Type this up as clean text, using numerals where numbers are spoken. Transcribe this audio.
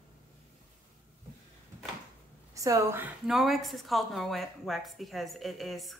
So Norwex is called Norwex because it is